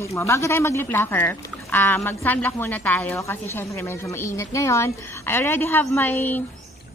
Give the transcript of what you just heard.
Mo. Bago tayo mag-lip lacquer, mag-sunblock muna tayo kasi syempre medyo mainit ngayon. I already have my